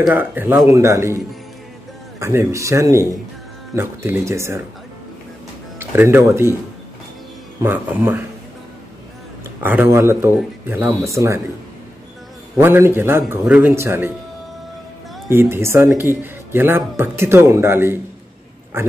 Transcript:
ఎలా ఉండాలి అనే విషయాన్ని నాకు తెలియజేశారు. రెండవది మా అమ్మ. ఆడవాళ్లతో ఎలా మసలాలి, వాళ్ళని ఎలా గౌరవించాలి, ఈ దేశానికి ఎలా భక్తితో ఉండాలి.